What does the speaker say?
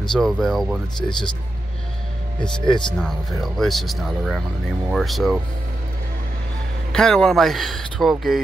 And so available, and it's not available. It's just not around anymore. So kind of one of my 12 gauge.